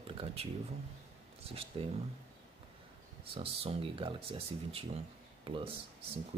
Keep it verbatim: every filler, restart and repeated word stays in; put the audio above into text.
Aplicativo, sistema, Samsung Galaxy S vinte e um Plus cinco.